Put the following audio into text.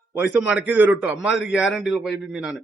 പൈസ മടക്കി തരും കേട്ടോ. അമ്മാതിരി ഗ്യാരണ്ടി ഉള്ള കൊയ്മീൻ മീനാണ്.